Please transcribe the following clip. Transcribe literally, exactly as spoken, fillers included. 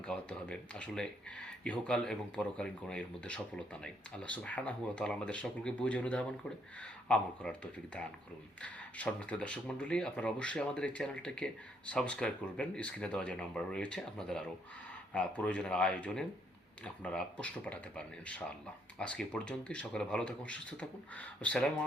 গাওয়াতে হবে। আসলে ইহকাল এবং পরকালীন কোনো এর মধ্যে সফলতা নাই। আল্লাহ সুবহানাহু ওয়া তাআলা আমাদের সকলকে বুঝে অনুধাবন করে আমল করার তৌফিক দান করুন। সম্মানিত দর্শক মণ্ডলী, আপনারা অবশ্যই আমাদের এই চ্যানেলটাকে সাবস্ক্রাইব করবেন। স্ক্রিনে দেওয়া যে নম্বর রয়েছে, আপনাদের আরও প্রয়োজনের আয়োজনে আপনারা প্রশ্ন পাঠাতে পারেন ইনশাআল্লাহ। আজকে পর্যন্তই। সকলে ভালো থাকুন, সুস্থ থাকুন। আসসালামু।